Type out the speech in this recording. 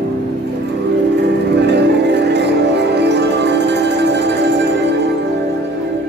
(no speech)